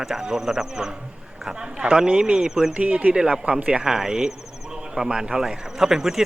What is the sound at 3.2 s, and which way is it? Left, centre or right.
Speech, centre.